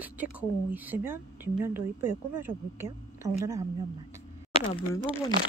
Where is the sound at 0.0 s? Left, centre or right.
Centre.